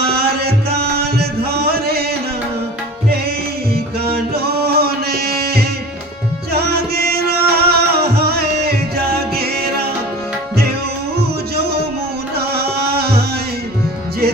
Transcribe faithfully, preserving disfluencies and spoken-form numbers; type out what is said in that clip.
আর তাল ধরে না এই কাননে, জাগেরা হয় জাগেরা ঢেউ যমুনায়। যে।